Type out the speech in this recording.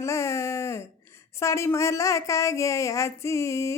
साडी मला काय घ्यायची?